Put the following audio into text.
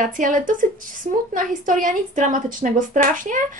Ale dosyć smutna historia, nic dramatycznego strasznie.